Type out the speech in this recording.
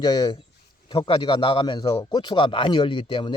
이제 곁가지가 나가면서 고추가 많이 열리기 때문에.